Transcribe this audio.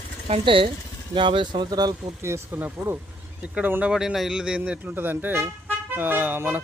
అంటే 50 సంవత్సరాలు పూర్తి చేసుకున్నప్పుడు ఇక్కడ ఉండబడిన ఇల్లు ఏంది ఎట్లుంటుందంటే మన.